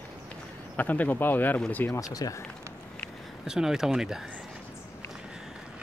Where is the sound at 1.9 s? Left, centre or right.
Left.